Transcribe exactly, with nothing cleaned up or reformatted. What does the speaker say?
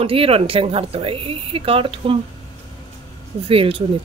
Hi rawn thleng har tawh e kar thum vel chu ni.